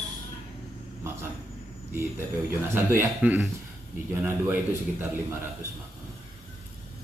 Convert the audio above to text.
Makam di TPU zona 1 ya. Di zona 2 itu sekitar 500 makam.